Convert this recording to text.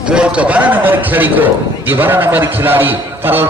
Ball को 12 number खिलाड़ी को, ये 12 नंबर खिलाड़ी।